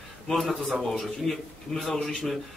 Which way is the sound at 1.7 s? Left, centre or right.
Centre.